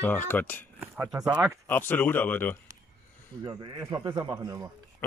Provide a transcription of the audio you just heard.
Ach Gott. Hat versagt. Absolut, aber du. Muss ich aber erstmal besser machen immer.